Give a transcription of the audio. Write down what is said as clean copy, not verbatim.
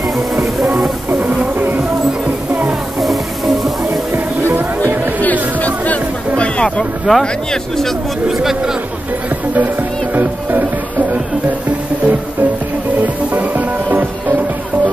Сейчас транспорт поедет. А, да? Конечно, сейчас будут пускать транспорт.